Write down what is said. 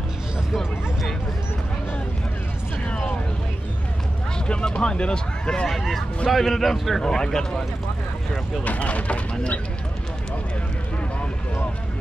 She's coming up behind, Dennis. Dive in a dumpster. Oh, I got. I'm sure I feel the highs right in my neck.